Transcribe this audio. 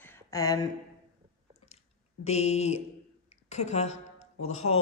The cooker, or the hob.